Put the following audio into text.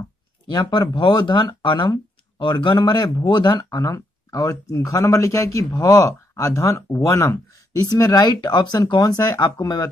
यहाँ पर भव धन अनम और ग नंबर है भो धन अनम और घ नंबर लिखा है कि भ आधन वनम। इसमें राइट ऑप्शन कौन सा है आपको मैं बता।